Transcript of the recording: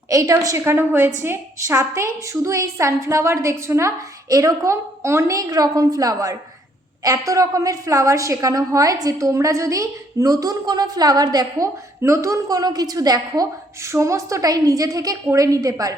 এইটাও শেখানো হয়েছে। সাথে শুধু এই সানফ্লাওয়ার দেখছো না, এরকম অনেক রকম ফ্লাওয়ার, এত রকমের ফ্লাওয়ার শেখানো হয় যে তোমরা যদি নতুন কোনো ফ্লাওয়ার দেখো, নতুন কোনো কিছু দেখো, সমস্তটাই নিজে থেকে করে নিতে পারবে।